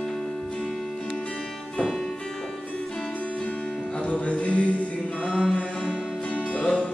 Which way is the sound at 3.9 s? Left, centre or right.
Left.